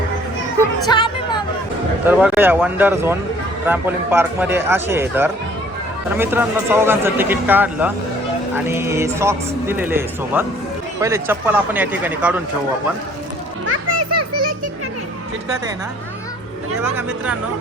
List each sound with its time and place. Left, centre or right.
0.6 s music: centre
2.0 s speech: centre
13.7 s children playing: right
16.9 s speech: centre